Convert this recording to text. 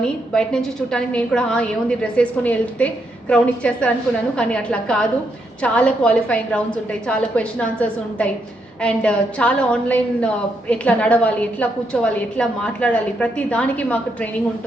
బయట నుంచి చూడటానికి నేను కూడా ఏముంది, డ్రెస్ వేసుకుని వెళ్తే క్రౌన్ ఇచ్చేస్తారు అనుకున్నాను. కానీ అట్లా కాదు. చాలా క్వాలిఫైయింగ్ రౌండ్స్ ఉంటాయి, చాలా క్వశ్చన్ ఆన్సర్స్ ఉంటాయి. అండ్ చాలా ఆన్లైన్ ఎట్లా నడవాలి, ఎట్లా కూర్చోవాలి, ఎట్లా మాట్లాడాలి, ప్రతి దానికి మాకు ట్రైనింగ్ ఉంటుంది.